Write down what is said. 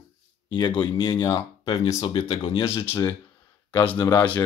i jego imienia. Pewnie sobie tego nie życzy. W każdym razie.